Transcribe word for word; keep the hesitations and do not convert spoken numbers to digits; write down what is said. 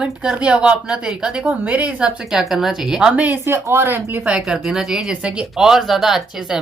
कर दिया होगा अपना तरीका। देखो मेरे हिसाब से क्या करना चाहिए, हमें इसे और एम्पलीफाई कर देना चाहिए, जिससे कि और ज्यादा अच्छे से।